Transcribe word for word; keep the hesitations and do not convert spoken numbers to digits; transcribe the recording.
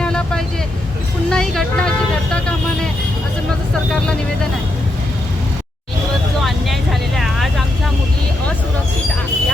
आला पाहिजे की पुन्हा ही घटना अशी घडता कामा नये, असं माझं सरकारला निवेदन आहे. मुलींवर जो अन्याय झालेला आहे, आज आमच्या मुली असुरक्षित.